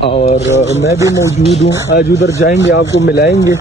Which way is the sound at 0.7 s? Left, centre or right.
Centre.